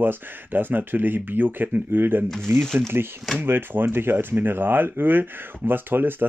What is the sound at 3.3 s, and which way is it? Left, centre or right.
Speech, right.